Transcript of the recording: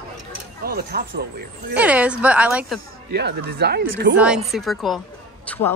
Oh, the top's a little weird. It is, but I like the... Yeah, the design's cool. The design's super cool.